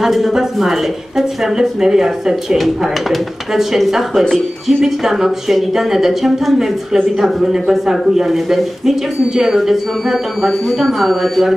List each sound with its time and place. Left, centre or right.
0.0 s a woman's voice: centre